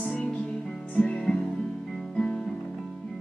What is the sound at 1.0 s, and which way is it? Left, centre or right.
Music, centre.